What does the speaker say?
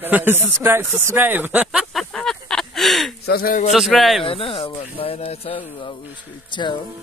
Subscribe, subscribe. Subscribe. Subscribe. होइन, अब नयाँ नयाँ छ, अब उसको इच्छा हो।